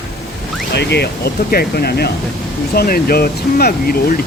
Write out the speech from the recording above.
자, 이게 어떻게 할 거냐면 우선은 여 천막 위로 올릴.